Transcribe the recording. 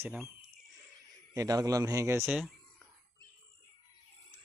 ছিলাম, এই ডালগুলো ভেঙে গেছে।